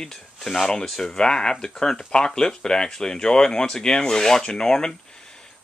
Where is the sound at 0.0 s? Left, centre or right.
Centre.